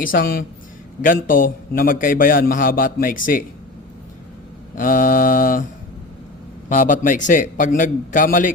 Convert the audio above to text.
Isang ganto na magkaiba yan, mahaba at maiksi. Mahaba at maiksi. Pag nagkamali